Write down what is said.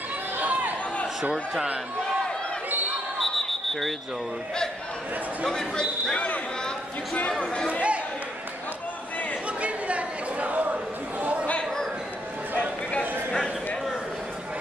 Short time. Period's over.